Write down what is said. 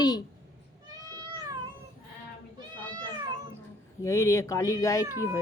এই রে, কালির গায়ে কি হয়ে।